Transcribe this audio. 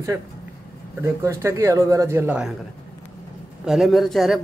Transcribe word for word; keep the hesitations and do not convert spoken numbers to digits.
से रिक्वेस्ट है कि aloe vera gel लगाया करें। पहले मेरे चेहरे।